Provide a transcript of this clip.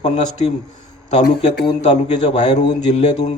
50 team तालुक्यातून, तालुक्याच्या बाहेरून, जिल्ह्यातून.